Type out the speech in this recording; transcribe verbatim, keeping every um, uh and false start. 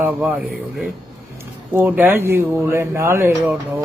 ဘတွေကိုလေကိုတိုင်းကြီးကိုလည်းနားလေတော့နော်။